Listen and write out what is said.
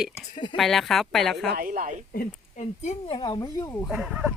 ไปแล้วครับ ไปแล้วครับ ไหลไหล Engine ยังเอาไม่อยู่